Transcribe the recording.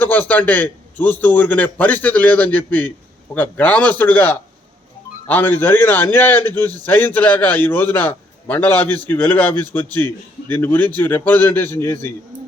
వస్తా అంటే చూస్తూ ఊరుకునే పరిస్థితి లేదని చెప్పి ఒక గ్రామస్తుడిగా ఆమెకు జరిగిన అన్యాయాన్ని చూసి సహించలేక ఈ రోజున మండల ఆఫీస్కి, వెలుగు ఆఫీస్కి వచ్చి దీని గురించి రిప్రజెంటేషన్ చేసి.